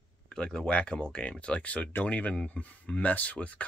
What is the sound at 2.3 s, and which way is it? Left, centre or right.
Speech, centre.